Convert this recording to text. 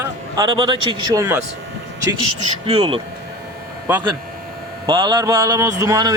Arabada çekiş olmaz. Çekiş düşüklüğü olur. Bakın. Bağlar bağlamaz dumanı.